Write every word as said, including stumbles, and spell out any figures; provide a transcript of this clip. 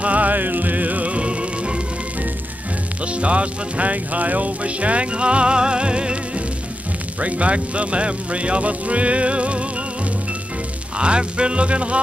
I live. The stars that hang high over Shanghai bring back the memory of a thrill. I've been looking hard.